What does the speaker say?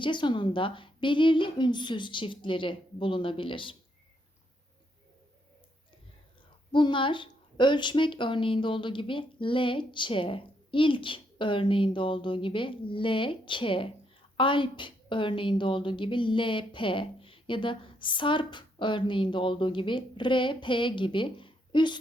Hece sonunda belirli ünsüz çiftleri bulunabilir. Bunlar ölçmek örneğinde olduğu gibi L, Ç, ilk örneğinde olduğu gibi L, K, Alp örneğinde olduğu gibi L, P ya da Sarp örneğinde olduğu gibi R, P gibi üst.